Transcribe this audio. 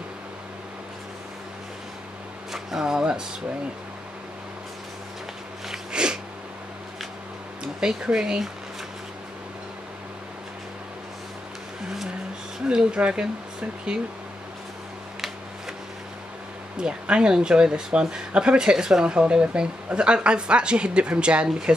Oh, that's sweet. A bakery. Oh, there's a little dragon, so cute. Yeah, I'm going to enjoy this one. I'll probably take this one on holiday with me. I've actually hidden it from Jen because